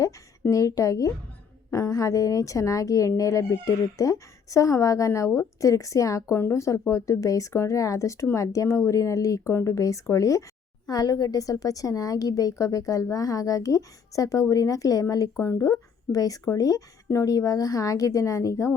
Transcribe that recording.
ನೀಟಾಗಿ ಅದೇನೇ ಚೆನ್ನಾಗಿ ಎಣ್ಣೆ ಎಲ್ಲ ಬಿಟ್ಟಿರುತ್ತೆ. ಸೊ ಆವಾಗ ನಾವು ತಿರುಗಿಸಿ ಹಾಕ್ಕೊಂಡು ಸ್ವಲ್ಪ ಹೊತ್ತು ಬೇಯಿಸ್ಕೊಂಡ್ರೆ, ಆದಷ್ಟು ಮಧ್ಯಮ ಉರಿನಲ್ಲಿ ಇಕ್ಕೊಂಡು ಬೇಯಿಸ್ಕೊಳ್ಳಿ. ಆಲೂಗಡ್ಡೆ ಸ್ವಲ್ಪ ಚೆನ್ನಾಗಿ ಬೇಯ್ಕೋಬೇಕಲ್ವ, ಹಾಗಾಗಿ ಸ್ವಲ್ಪ ಉರಿನ ಫ್ಲೇಮಲ್ಲಿ ಇಕ್ಕೊಂಡು ಬೇಯಿಸ್ಕೊಳ್ಳಿ. ನೋಡಿ, ಇವಾಗ ಆಗಿದೆ. ನಾನೀಗ.